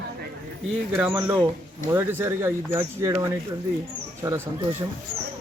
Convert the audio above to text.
ఈ గ్రామంలో మొదటిసారిగా ఈ బ్యాచ్ చేయడం అనేటువంటి చాలా సంతోషం.